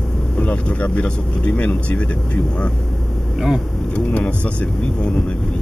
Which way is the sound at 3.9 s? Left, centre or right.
Centre.